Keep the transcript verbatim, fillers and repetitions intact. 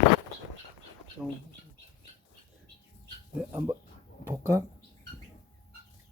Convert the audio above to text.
좀, 네, 한번 볼까?